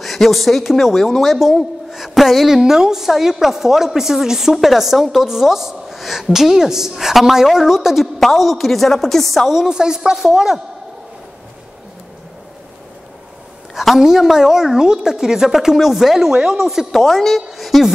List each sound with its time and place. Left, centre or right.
0.0 s a woman's voice: centre
9.5 s a woman's voice: centre
13.7 s a woman's voice: centre
16.9 s a woman's voice: centre